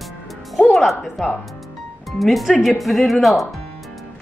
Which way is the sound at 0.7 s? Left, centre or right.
Centre.